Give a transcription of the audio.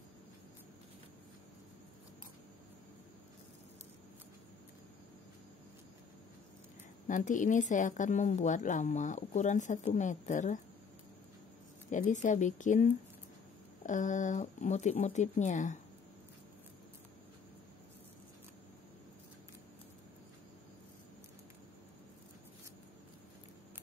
Nanti ini saya akan membuat lama ukuran 1 meter. Jadi saya bikin motif-motifnya.